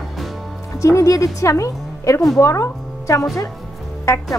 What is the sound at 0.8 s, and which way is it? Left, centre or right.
Speech, left.